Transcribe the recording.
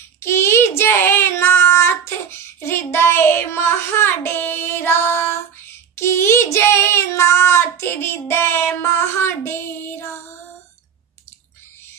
की जय नाथ हृदय महाडेरा, की जय नाथ हृदय महाडेरा।